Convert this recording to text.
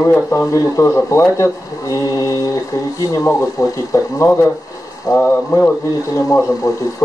Автомобили тоже платят, и легковики не могут платить так много. А мы, вот видите ли, можем платить.